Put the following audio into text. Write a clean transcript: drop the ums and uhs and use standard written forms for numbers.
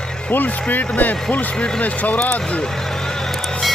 Full speed में स्वराज।